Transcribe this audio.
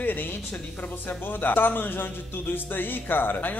Diferente ali para você abordar. Tá manjando de tudo isso daí, cara? Aí